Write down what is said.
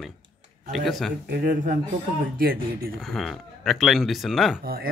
ঠিক আছে, এটার উপরে আমি কোকোপিট দিয়ে দিই। হ্যাঁ, এক লাইন দিচ্ছেন না?